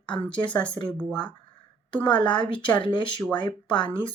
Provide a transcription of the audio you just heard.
आमचे सासरेबुवा तुम्हाला विचारल्याशिवाय पाणी.